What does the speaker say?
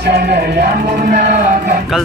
कल।